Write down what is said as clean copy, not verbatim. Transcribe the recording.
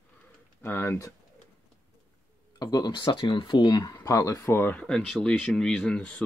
And I've got them sitting on foam partly for insulation reasons, so